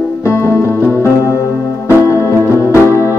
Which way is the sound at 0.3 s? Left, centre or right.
Left.